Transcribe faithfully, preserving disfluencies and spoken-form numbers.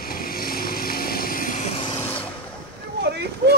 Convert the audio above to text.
What are you